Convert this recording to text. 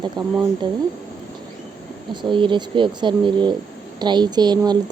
కమ్మ ఉంటుంది. సో ఈ రెసిపీ ఒకసారి మీరు ట్రై చేయని వాళ్ళు.